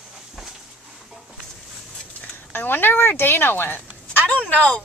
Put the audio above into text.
I wonder where Dana went. I don't know.